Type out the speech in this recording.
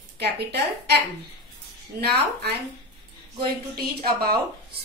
Capital M. Now I am going to teach about